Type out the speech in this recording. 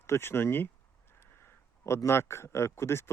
Точно ні. Однак кудись.